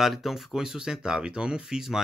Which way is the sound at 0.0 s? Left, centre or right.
Centre.